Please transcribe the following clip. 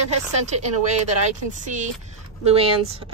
Has sent it in a way that I can see Luann's.